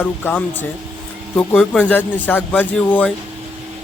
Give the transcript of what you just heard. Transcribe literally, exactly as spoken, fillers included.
સારું કામ છે. તો કોઈ પણ જાતની શાકભાજી હોય.